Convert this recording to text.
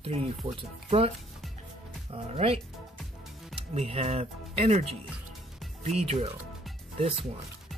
3, 4 to the front. All right, we have Energy, Beedrill, this one.